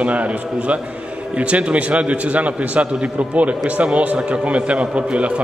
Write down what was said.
Scusa, il Centro Missionario Diocesano ha pensato di proporre questa mostra che ha come tema proprio la famiglia.